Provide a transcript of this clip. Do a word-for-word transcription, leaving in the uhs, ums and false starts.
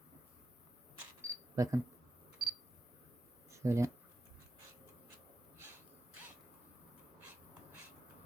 Bakın. Şöyle.